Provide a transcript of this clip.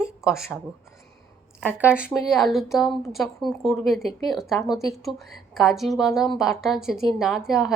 কষাবো। আর কাশ্মীরি আলুর দম যখন করবে দেখবে তার মধ্যে একটু কাজু বাদাম বাটা যদি না দেওয়া হয়।